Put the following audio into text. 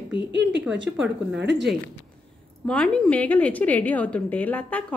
ఇంటికి వచ్చి పడుకున్నాడు జై. మార్నింగ్ మేఘ లేచి రెడీ అవుతుంటే లత.